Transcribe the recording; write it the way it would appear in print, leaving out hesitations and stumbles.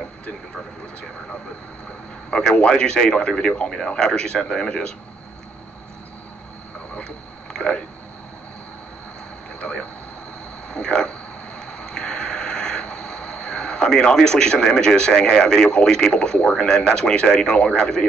Didn't confirm if it was a scammer or not, but Okay, well, why did you say you don't have to video call me now after she sent the images? I don't know. Okay. I can't tell you. Okay. I mean, obviously she sent the images saying, hey, I video called these people before, and then that's when you said you no longer have to video